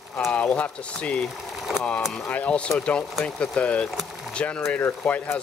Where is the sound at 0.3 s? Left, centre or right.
Centre.